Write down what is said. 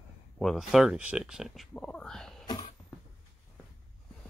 with a 36-inch bar.